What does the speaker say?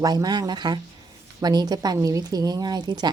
ไวมากนะคะ วันนี้เจ๊ปันมีวิธีง่าย ๆ ที่จะ